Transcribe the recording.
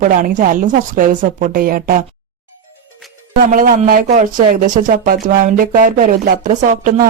ഇഷ്ടപ്പെടുകയാണെങ്കിൽ ചാനലും subscribe support ചെയ്യാം കേട്ടോ. നമ്മൾ നന്നായി കുഴച്ച് ഏകദേശം ചപ്പാത്തി മാവിന്റെ ഒക്കെ ആ ഒരു പരുവത്തിൽ, അത്ര സോഫ്റ്റ് ഒന്നും.